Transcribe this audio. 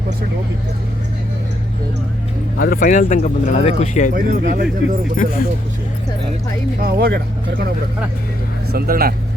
Percent ಹೋಗಿತ್ತು. ಆದ್ರೆ final ತನಕ ಬಂದ್ರಲ್ಲ, ಅದೇ ಖುಷಿ ಆಯ್ತು. ಫೈನಲ್ ನಾಲ್ಕು ಜನದವರು ಬಂದಲ್ಲ, ಅದು ಖುಷಿ. ಹಾಂ, ಹೋಗೋಣ, ಕರ್ಕೊಂಡು ಹೋಗ್ಬಿಡೋಣ. ಸಂತಣ್ಣ.